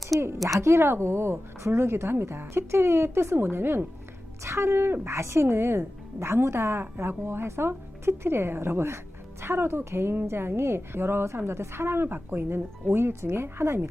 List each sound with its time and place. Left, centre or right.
0.1 s a woman's voice: centre
0.4 s a woman's voice: right